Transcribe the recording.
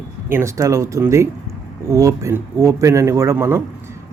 Install అవుతుంది. Open అని కూడా మనం.